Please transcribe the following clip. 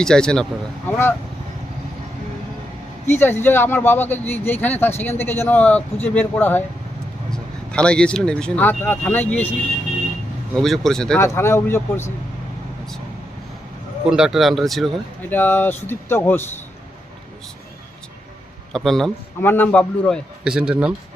কি চাইছেন আপনারা? আমরা কি চাইছি যে আমার বাবাকে যেইখানে থাক সেখান থেকে যেন খুঁজে বের করা হয়। আচ্ছা, থানায় গিয়েছিলেন এই বিষয়ে নিয়ে? হ্যাঁ, থানায় গিয়েছি। অভিযোগ করেছেন, তাই তো? হ্যাঁ, থানায় অভিযোগ করছি। আচ্ছা, কোন ডাক্তারের আন্ডারে ছিল ওখানে? এটা সুদীপ্ত ঘোষ। আপনার নাম? আমার নাম বাবলু রয়। পেশেন্টের নাম?